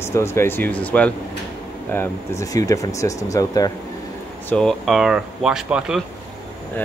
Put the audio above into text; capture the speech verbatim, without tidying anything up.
Those guys use as well. Um, there's a few different systems out there. So our wash bottle.